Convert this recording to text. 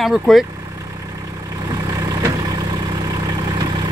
Real quick.